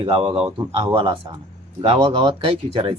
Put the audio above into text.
गावागावातून अहवाल असा आणा. गावागावात काहीच विचारायचं.